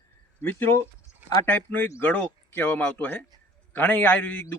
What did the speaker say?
મિત્રો, આ ટાઈપનો એક ગળો કહેવામાં આવતો છે. ઘણી આયુર્વેદિક.